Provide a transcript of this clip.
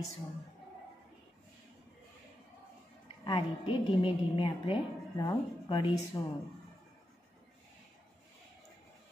આ રીતે ધીમે ધીમે આપણે રંગ કરીશું.